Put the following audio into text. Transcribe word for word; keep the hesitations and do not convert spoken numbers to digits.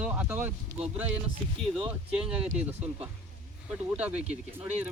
ಅಥವಾ ಗೊಬ್ಬರ ಏನು ಸಿಕ್ಕಿದು ಚೇಂಜ್ ಆಗೈತೆ ಇದು ಸ್ವಲ್ಪ, ಬಟ್ ಊಟ ಬೇಕಿದಕ್ಕೆ ನೋಡಿ. ಇದ್ರ.